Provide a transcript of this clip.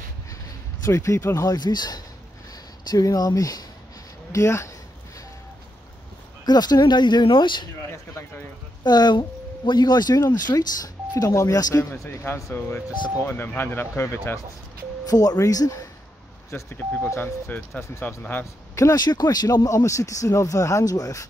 Three people in high-vis, two in army gear. Good afternoon, how are you doing, all right? Yes, good, thanks, how are you? What are you guys doing on the streets, if you don't mind me asking? Birmingham City Council, we're just supporting them, handing out COVID tests. For what reason? Just to give people a chance to test themselves in the house. Can I ask you a question? I'm a citizen of Handsworth.